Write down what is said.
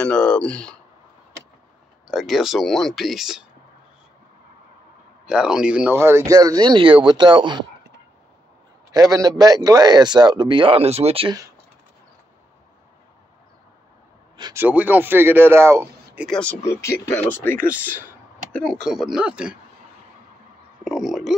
I guess a one piece. I don't even know how they got it in here without having the back glass out, to be honest with you. So we're going to figure that out. It got some good kick panel speakers. They don't cover nothing. Oh my goodness.